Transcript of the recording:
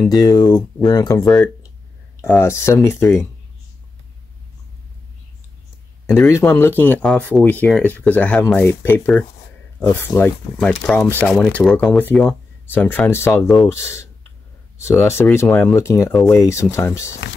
We're gonna convert 73. And the reason why I'm looking off over here is because I have my paper of like my problems I wanted to work on with you all. So I'm trying to solve those. So that's the reason why I'm looking away sometimes.